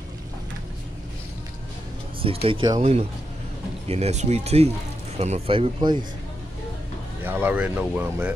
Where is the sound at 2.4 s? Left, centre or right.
Centre.